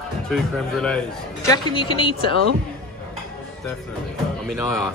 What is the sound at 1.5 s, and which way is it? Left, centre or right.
Speech, centre.